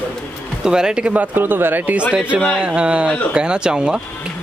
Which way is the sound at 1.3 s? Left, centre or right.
Right.